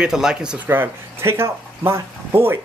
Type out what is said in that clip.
Forget to like and subscribe. Take out my boy.